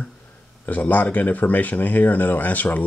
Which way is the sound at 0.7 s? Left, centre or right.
Left.